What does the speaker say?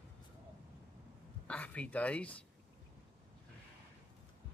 Happy days.